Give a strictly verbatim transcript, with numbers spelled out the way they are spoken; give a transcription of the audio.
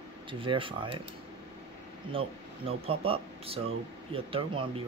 To verify it. No, no pop-up. So your third one be.